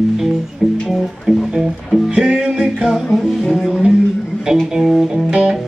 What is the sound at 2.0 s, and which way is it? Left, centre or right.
Music, centre.